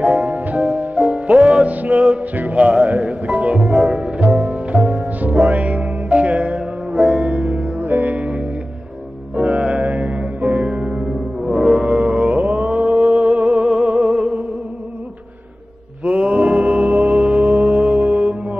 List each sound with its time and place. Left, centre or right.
0.3 s music: right
3.5 s music: centre
7.2 s music: right
11.1 s music: centre
11.6 s music: centre
16.0 s music: right
17.5 s music: right